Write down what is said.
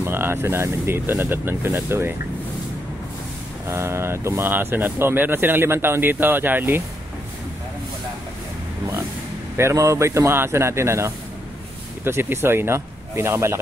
Mga aso namin dito, nadatnan ko na to eh. Itong mga aso na to, meron na silang 5 taon dito, Charlie. Parang wala pa yan. Pero mababait itong mga aso natin, ano? Ito si Tisoy, no? Pinakamalaki.